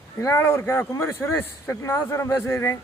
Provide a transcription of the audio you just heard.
இலால ஒரு குமரி சுரேஷ் செட்டு நாதஸ்வரம் பேசுகிறேன்.